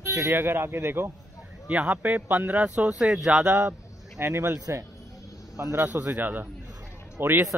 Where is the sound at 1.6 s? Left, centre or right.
Right.